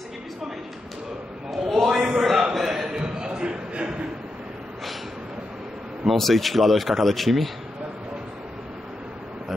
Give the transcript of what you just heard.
Esse aqui principalmente. Oi, velho. Não sei de que lado vai ficar cada time.